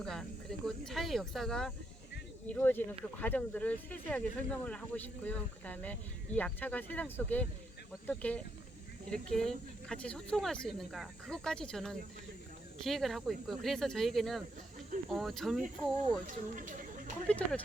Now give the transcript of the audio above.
그리고 차의 역사가 이루어지는 그 과정들을 세세하게 설명을 하고 싶고요. 그 다음에 이 약차가 세상 속에 어떻게 이렇게 같이 소통할 수 있는가, 그것까지 저는 기획을 하고 있고요. 그래서 저에게는 젊고 좀 컴퓨터를